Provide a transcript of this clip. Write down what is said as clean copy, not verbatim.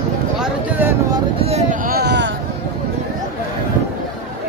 Waa rajadeena, waa rajadeena.